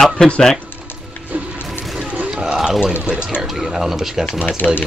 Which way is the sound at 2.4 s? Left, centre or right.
Centre.